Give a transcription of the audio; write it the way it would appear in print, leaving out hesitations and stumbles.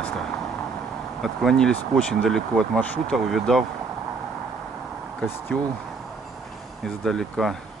Отклонились очень далеко от маршрута, увидав костел издалека.